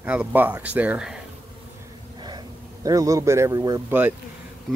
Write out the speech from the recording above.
Out of the box there. They're a little bit everywhere, but the